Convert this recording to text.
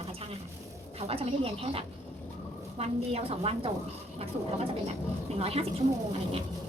ารพัดช่างอะค่ะเขาก็จะไม่ได้เรียนแค่แบบ วันเดียว2วันจบหลักสูตรเขาก็จะเป็นแบบ150ชั่วโมงอะไรเงี้ย